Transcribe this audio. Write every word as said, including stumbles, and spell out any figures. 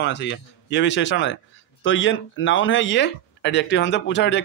होना चाहिए, ये विशेषण है। तो ये नाउन है, ये एडजेक्टिव। हमसे पूछा।